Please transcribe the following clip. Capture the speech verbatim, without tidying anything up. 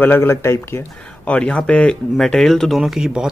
अलग अलग टाइप की है। और यहाँ पे मटेरियल तो दोनों की ही बहुत।